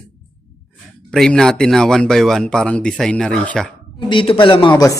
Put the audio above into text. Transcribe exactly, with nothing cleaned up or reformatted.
Frame natin na one by one, parang design na rin siya. Dito pala mga boss,